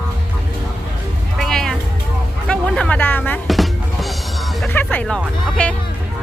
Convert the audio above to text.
เป็นไงอ่ะ ก็วุ้นธรรมดาไหม ก็แค่ใส่หลอด โอเค